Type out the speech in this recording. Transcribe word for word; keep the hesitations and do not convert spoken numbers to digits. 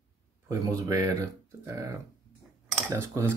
Podemos ver uh, las cosas.